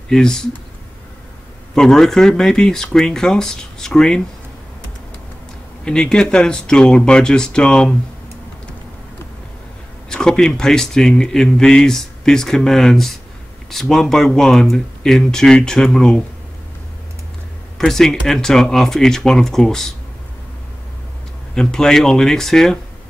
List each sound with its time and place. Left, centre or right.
0.1 s speech: centre
1.8 s speech: centre
5.9 s speech: centre
10.0 s speech: centre
17.7 s speech: centre
21.5 s speech: centre